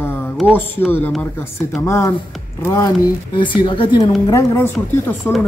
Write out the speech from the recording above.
Gocio, de la marca Z-Man, Rani. Es decir, acá tienen un gran, gran surtido. Esto es solo una